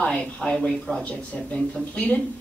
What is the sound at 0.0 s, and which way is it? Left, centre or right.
Speech, centre.